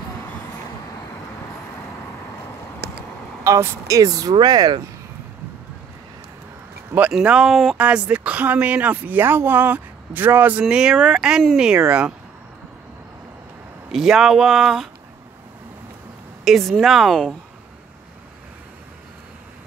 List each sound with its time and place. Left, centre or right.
3.4 s speech: right
6.9 s speech: right
7.4 s speech: centre
7.7 s speech: right
10.6 s speech: centre
13.9 s speech: centre
16.4 s speech: centre